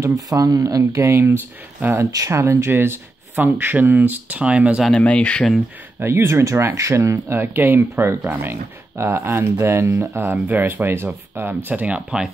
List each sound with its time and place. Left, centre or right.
0.0 s speech: right
1.1 s speech: right
2.1 s speech: right
4.9 s speech: left
5.9 s speech: right
7.3 s speech: right
8.9 s speech: right
10.3 s speech: right